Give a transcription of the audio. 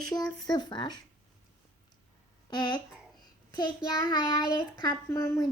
0. Evet. Tek yer hayalet kapmamı.